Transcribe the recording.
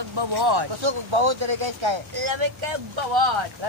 Bawod. Kusog og bawod diri, guys, kay Lamig kayo bawod.